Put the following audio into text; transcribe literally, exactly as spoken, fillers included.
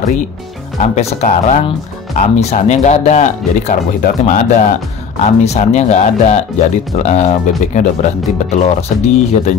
Sampai sekarang amisannya nggak ada, jadi karbohidratnya mah ada, amisannya nggak ada, jadi eh, bebeknya udah berhenti bertelur, sedih katanya.